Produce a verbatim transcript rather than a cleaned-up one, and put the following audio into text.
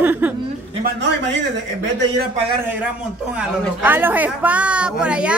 No, imagínense, en vez de ir a pagar ese gran montón a los locales. A los spa, por allá.